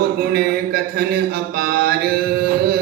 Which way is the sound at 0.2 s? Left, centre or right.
Right.